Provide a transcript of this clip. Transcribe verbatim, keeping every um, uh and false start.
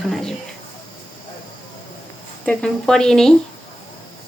আসবে। তো আমি পরিয়ে নেই।